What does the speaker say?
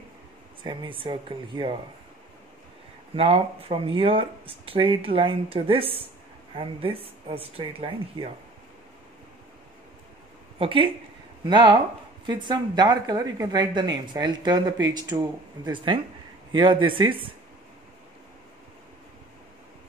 Semicircle here. Now from here straight line to this, and this a straight line here. Okay, now with some dark color you can write the names. I'll turn the page to this thing. Here this is